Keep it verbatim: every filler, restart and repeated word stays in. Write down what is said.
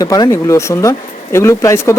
পারেন, এগুলো সুন্দর। এগুলো প্রাইস কত?